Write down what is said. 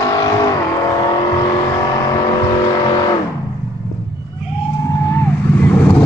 (no speech)